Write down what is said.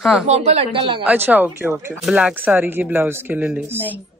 हाँ। मॉम को लटकन लगा। अच्छा, okay okay. Black sari की ब्लाउज के लिए लेस। नहीं।